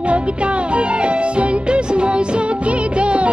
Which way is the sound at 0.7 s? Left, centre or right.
Right.